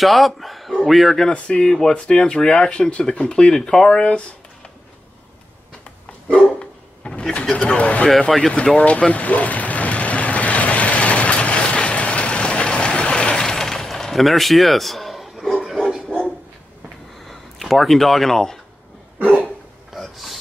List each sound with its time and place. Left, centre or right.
0.0 s a man's voice: centre
1.3 s speech: centre
6.2 s dog: left
7.6 s speech: left
8.1 s a man's voice: centre
8.7 s vehicle: left; by 15.4 s centre
16.1 s dog: left
17.3 s speech: centre
19.9 s a sound: centre